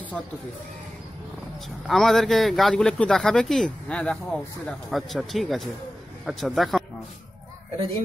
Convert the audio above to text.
70 piece. আচ্ছা, আমাদেরকে গাছগুলো একটু দেখাবে কি? হ্যাঁ দেখাবো, অবশ্যই দেখাবো। আচ্ছা ঠিক আছে, আচ্ছা দেখাও। এটা।